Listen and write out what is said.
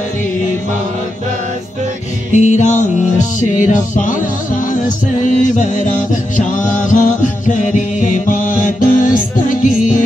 करीमा दस्तगीरा अशरफा सरवरा Shah करीमा दस्तगीरा।